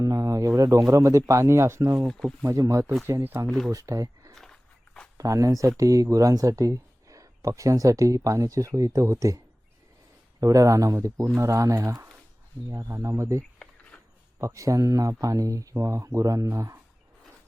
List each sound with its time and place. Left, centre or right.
0.0 s speech: right
2.0 s speech: centre
2.6 s speech: right
3.4 s speech: centre
3.7 s speech: right
10.4 s speech: right
13.9 s a sound: centre
14.3 s speech: right